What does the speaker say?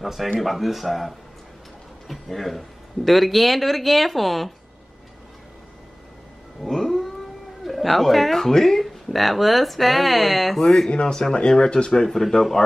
What I'm saying? Get my good side. Yeah. Do it again. Do it again for him. Ooh, that boy quick. That was fast. That boy quick. You know what I'm saying? Like in retrospect for the dope.